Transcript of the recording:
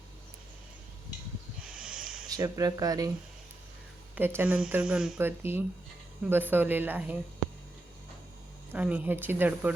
अशा प्रकारे त्याच्यानंतर गणपती बसवलेला आहे आणि ह्याची धडपड.